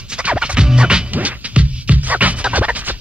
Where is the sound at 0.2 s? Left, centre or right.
Right.